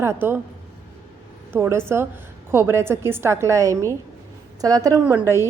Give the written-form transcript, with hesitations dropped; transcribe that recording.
राहतो. थोडंसं खोबऱ्याचं किस टाकलं आहे मी. चला तर मंडळी.